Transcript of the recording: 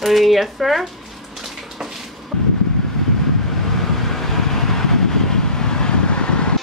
Een jeffer.